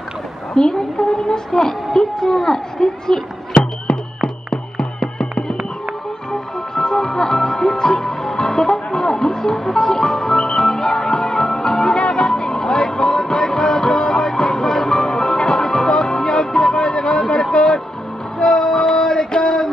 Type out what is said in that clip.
三浦に代わりましてピッチャー福地。ピッチャーは福地、背番号28。はい、交代から。